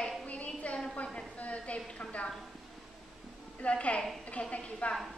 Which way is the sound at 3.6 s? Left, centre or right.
Left.